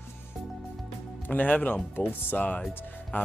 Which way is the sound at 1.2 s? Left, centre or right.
Left.